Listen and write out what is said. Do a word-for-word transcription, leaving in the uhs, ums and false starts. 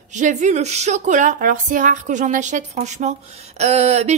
J'ai vu le chocolat. Alors c'est rare que j'en achète franchement. Euh, mais